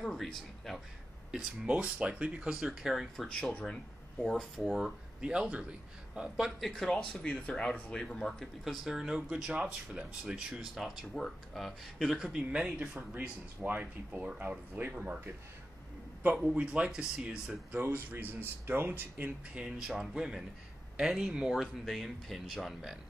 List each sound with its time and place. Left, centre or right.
0.0 s speech: centre
1.3 s speech: centre
2.6 s speech: centre
3.3 s speech: centre
5.2 s speech: centre
6.7 s speech: centre
8.6 s speech: centre
10.7 s speech: centre
12.4 s speech: centre
16.5 s speech: centre
17.6 s speech: right
19.5 s speech: centre